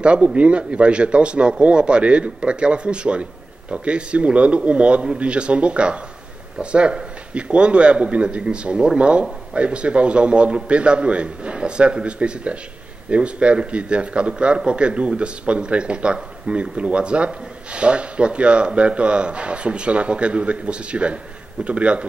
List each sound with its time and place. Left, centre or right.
0.0 s a man's voice: right